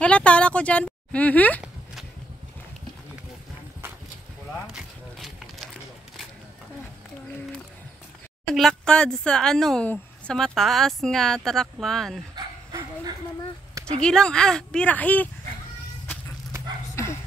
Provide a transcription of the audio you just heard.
Wala tala ko dyan. Naglakad sa ano, sa mataas nga taraklan. Sige lang ah, birahi.